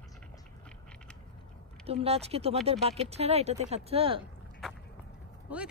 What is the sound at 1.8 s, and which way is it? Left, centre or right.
Speech, right.